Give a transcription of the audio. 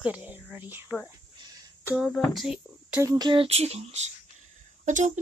At it already, but it's all about taking care of chickens. Let's open.